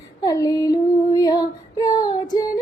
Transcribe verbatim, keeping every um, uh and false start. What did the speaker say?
அல்லேலூயா. Rajan.